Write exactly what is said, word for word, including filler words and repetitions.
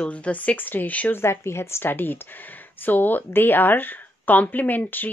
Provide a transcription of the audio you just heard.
The six ratios that we had studied. So they are complementary.